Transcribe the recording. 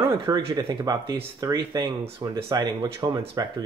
I want to encourage you to think about these three things when deciding which home inspector